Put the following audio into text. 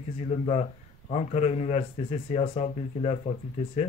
Yılında Ankara Üniversitesi Siyasal Bilgiler Fakültesi.